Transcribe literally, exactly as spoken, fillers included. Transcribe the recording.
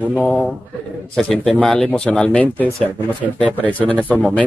Alguno se siente mal emocionalmente, si alguno siente depresión en estos momentos.